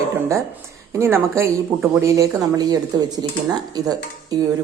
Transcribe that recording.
ആയിട്ടുണ്ട്. ഇനി നമുക്ക് ഈ പുട്ടുപൊടിയിലേക്ക് നമ്മൾ ഈ എടുത്ത് വെച്ചിരിക്കുന്ന ഇത് ഈ ഒരു